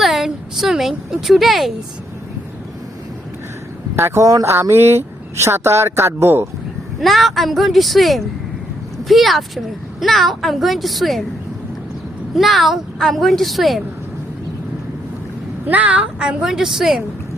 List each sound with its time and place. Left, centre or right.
0.0 s a woman's voice: centre
3.9 s a man's voice: right
4.7 s speech: right
7.0 s a woman's voice: centre
12.3 s a woman's voice: centre
15.6 s a woman's voice: right; by 17.0 s centre